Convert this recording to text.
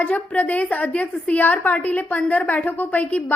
ભાજપ પ્રદેશ અધ્યક્ષ સીઆર પાટીલે 15 બેઠકો પૈકી